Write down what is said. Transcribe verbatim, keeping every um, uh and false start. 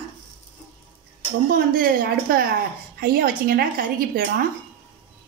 ரொம்ப வந்து அடுப்பை ஹையாக வச்சிங்கன்னா கருகி போயிடும்.